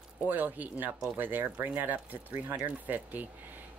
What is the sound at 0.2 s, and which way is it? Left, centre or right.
Speech, right.